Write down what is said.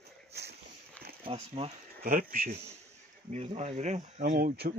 Asma. Garip bir şey. Merdiveni görüyor musun? Ama o çok.